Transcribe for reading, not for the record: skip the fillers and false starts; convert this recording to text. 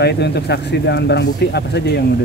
Itu untuk saksi dan barang bukti apa saja yang udah